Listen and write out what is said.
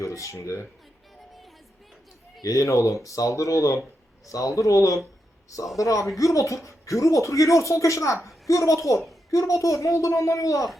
Şimdi. Gelin oğlum. Saldır oğlum. Saldır oğlum. Saldır abi. Gürbatur. Gürbatur geliyor sol köşeden. Gürbatur. Gürbatur. Ne olduğunu anlamıyorlar.